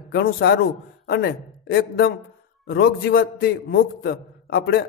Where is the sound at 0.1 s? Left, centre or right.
Left.